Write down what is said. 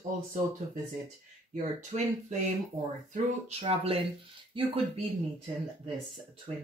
Also to visit your twin flame, or through traveling, you could be meeting this twin.